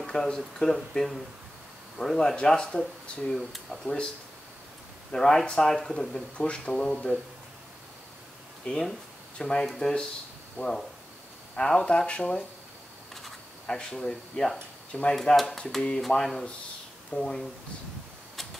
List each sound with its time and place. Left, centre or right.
0.0 s speech: centre
3.8 s speech: centre
5.1 s speech: centre
6.3 s speech: left
8.6 s speech: left
9.4 s speech: centre
13.7 s speech: centre
15.4 s speech: centre